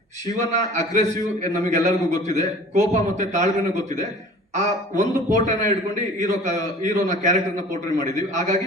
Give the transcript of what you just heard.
ಶಿವನ ಅಗ್ರೆಸಿವ್ ನಮಗೆಲ್ಲರಿಗೂ ಗೊತ್ತಿದೆ, ಕೋಪ ಮತ್ತೆ ತಾಳ್ಮೆನೂ ಗೊತ್ತಿದೆ. ಆ ಒಂದು ಫೋಟೋನ ಹಿಡ್ಕೊಂಡು ಹೀರೋನ ಕ್ಯಾರೆಕ್ಟರ್ನ ಪೋರ್ಟ್ರೇ ಮಾಡಿದೀವಿ. ಹಾಗಾಗಿ.